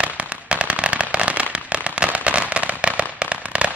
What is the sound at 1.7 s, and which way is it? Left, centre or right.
Firecracker, right.